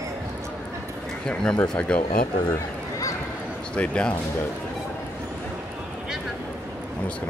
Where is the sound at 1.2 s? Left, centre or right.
Centre.